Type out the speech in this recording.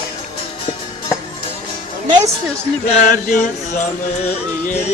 Ne istiyorsun İbrahim? Derd insanı yeri.